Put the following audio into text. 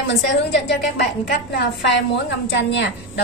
Mình sẽ hướng dẫn cho các bạn cách pha muối ngâm chanh nha.